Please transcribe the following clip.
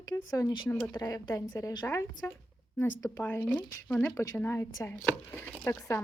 Сонячна батарея вдень заряджається, наступає ніч, вони починають сяяти. Так само.